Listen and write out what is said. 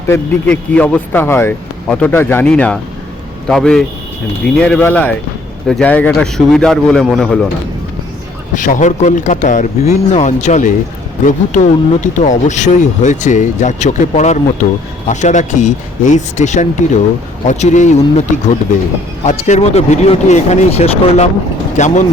রাতের দিকে কি অবস্থা হয় অতটা জানি না, তবে দিনের বেলায় তো জায়গাটা সুবিধার বলে মনে হলো না। শহর কলকাতার বিভিন্ন অঞ্চলে প্রভূত উন্নতি তো অবশ্যই হয়েছে, যা চোখে পড়ার মতো। আশা রাখি এই স্টেশনটিরও অচিরেই উন্নতি ঘটবে। আজকের মতো ভিডিওটি এখানেই শেষ করলাম। কেমন